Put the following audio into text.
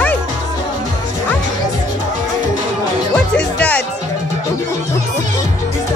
What is that?